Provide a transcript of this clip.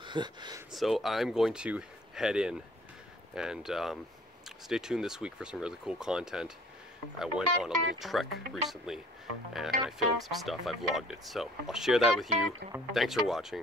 So I'm going to head in and stay tuned this week for some really cool content. I went on a little trek recently and I filmed some stuff. I vlogged it, so I'll share that with you. Thanks for watching.